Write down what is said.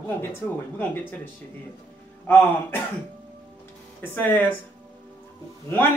We're gonna get to it. We're gonna get to this shit here. It says, one